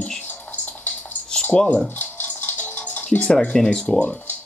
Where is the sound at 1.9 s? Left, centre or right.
Left.